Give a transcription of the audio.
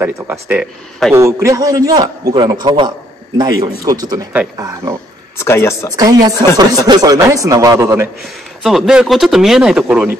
たりとかして、こうクリアファイルには僕らの顔はないように、こうちょっとね、使いやすさ。使いやすさ、それそれそれ、ナイスなワードだね。そう。で、こうちょっと見えないところに。